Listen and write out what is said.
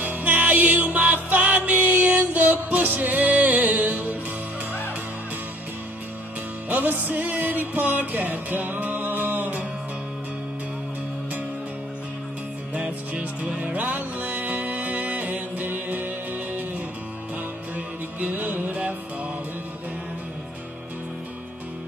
Now you might find me in the bushes of a city park at dawn. That's just where I landed. I'm pretty good at falling down.